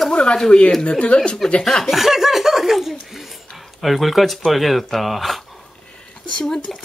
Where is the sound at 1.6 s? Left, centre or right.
Centre.